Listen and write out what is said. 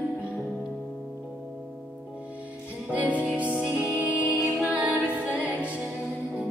Around. And if you see my reflection.